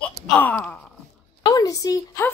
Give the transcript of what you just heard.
I want to see how